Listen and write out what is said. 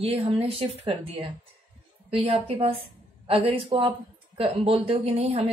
ये हमने शिफ्ट कर दिया है। तो ये आपके पास, अगर इसको आप बोलते हो कि नहीं हमें।